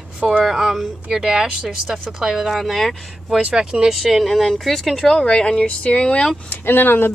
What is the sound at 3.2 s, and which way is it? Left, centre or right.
Speech, centre.